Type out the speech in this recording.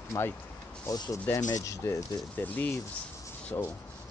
Might also damage the leaves. So.